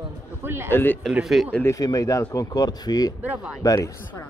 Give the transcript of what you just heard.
بكل اللي في ميدان الكونكورد في برافو عليك، باريس. في فرنسا.